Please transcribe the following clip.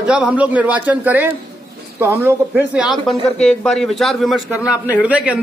जब हम लोग निर्वाचन करें तो हम लोगों को फिर से आंख बंद करके एक बार ये विचार विमर्श करना अपने हृदय के अंदर।